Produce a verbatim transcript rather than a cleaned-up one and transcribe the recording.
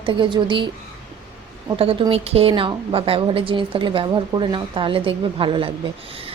থেকে যদি ওটাকে তুমি খেয়ে নাও বা ব্যবহারের জিনিস থাকলে ব্যবহার করে নাও, তাহলে দেখবে ভালো লাগবে।